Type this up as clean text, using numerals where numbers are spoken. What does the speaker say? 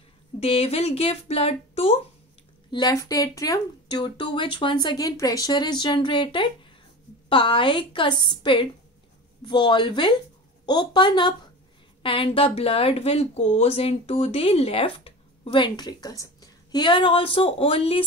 They will give blood to left atrium, due to which once again pressure is generated. Bicuspid valve will open up and the blood will goes into the left ventricles. Here also only